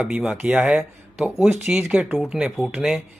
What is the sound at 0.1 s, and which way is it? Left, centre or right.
Speech, centre.